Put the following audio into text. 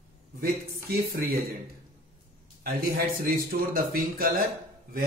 With Schiff reagent, aldehydes restore the pink color,